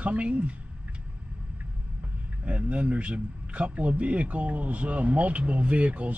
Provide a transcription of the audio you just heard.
Coming. And then there's a couple of vehicles, multiple vehicles.